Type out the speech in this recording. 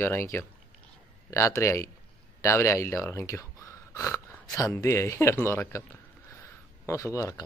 ഉറങ്ങിക്കോ, രാത്രിയായി, രാവിലെ ആയില്ല, ഉറങ്ങിക്കോ, സന്ധ്യയായി, കിടന്നുറക്കം. ഓ സുഖം ഉറക്കം.